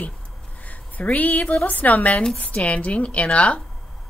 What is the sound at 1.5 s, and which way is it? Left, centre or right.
Speech, left.